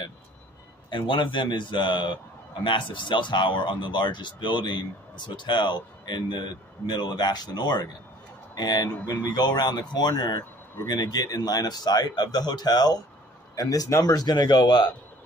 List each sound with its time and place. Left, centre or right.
0.8 s a man's voice: left
14.1 s speech: left